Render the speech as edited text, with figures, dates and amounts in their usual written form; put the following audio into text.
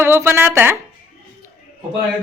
Open ಆತ? Open.